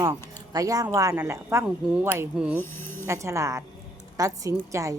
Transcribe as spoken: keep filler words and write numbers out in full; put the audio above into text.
องก็อย่างว่านั่นแหละ ฟังหูไว้หูก็ฉลาดตัดสินใจ